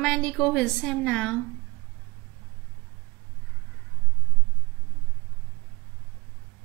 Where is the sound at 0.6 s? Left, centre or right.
Centre.